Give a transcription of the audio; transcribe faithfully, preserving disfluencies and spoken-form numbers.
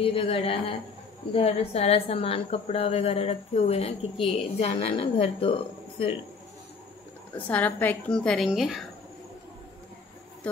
वगैरह है, इधर सारा सामान कपड़ा वगैरह रखे हुए हैं, क्योंकि जाना ना घर तो फिर सारा पैकिंग करेंगे। तो।